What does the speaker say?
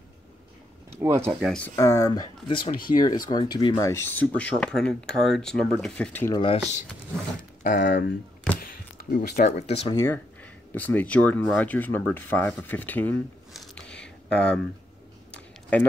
What's up, guys? This one here is going to be my super short printed cards, numbered to 15 or less. We will start with this one here. This is a Jordan Rodgers, numbered 5 of 15. And